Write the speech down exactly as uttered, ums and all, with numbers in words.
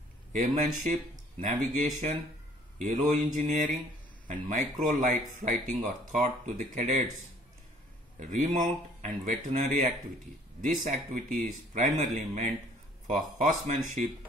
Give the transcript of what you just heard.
Airmanship, navigation, aero engineering, and microlight flighting are taught to the cadets. Remount and veterinary activity. This activity is primarily meant for horsemanship.